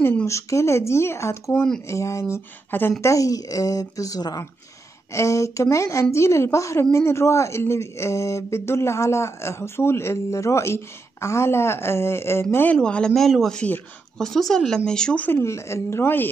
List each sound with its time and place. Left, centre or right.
0.2 s speech: left
1.5 s speech: centre
1.9 s speech: left
3.0 s speech: left
5.1 s speech: left
12.7 s speech: centre
15.2 s speech: left